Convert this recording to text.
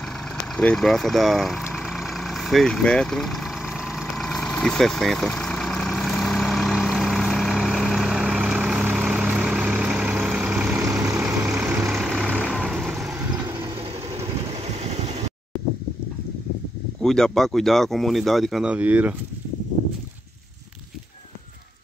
Três braças dá 6 metros e 60. Cuida pra cuidar a comunidade Canavieira.